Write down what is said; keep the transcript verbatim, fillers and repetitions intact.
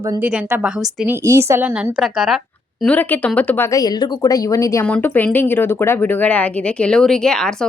ಬಂದಿದೆ ಅಂತ ಭಾವಿಸ್ತೀನಿ. ಈ ಸಲ ನನ್ನ ಪ್ರಕಾರ ನೂರಕ್ಕೆ ತೊಂಬತ್ತು ಭಾಗ ಎಲ್ರಿಗೂ ಕೂಡ ಯುವ ನಿಧಿ ಅಮೌಂಟು ಪೆಂಡಿಂಗ್ ಇರೋದು ಕೂಡ ಬಿಡುಗಡೆ ಆಗಿದೆ. ಕೆಲವರಿಗೆ ಆರು ಸಾವಿರ.